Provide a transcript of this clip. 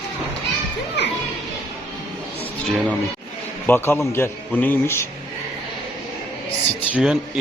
Citroen Ami. Bakalım gel. Bu neymiş? Citroen.